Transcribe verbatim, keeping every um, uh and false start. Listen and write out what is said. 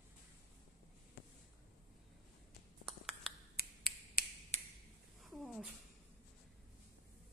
Oh.